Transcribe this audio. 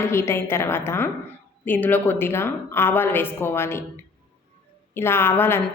Heat అయిన తర్వాత ఇందులో కొద్దిగా ఆవాలు వేసుకోవాలి. ఇలా ఆవాలంతా.